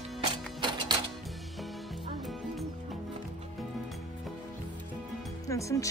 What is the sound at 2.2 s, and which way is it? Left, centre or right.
Music, centre.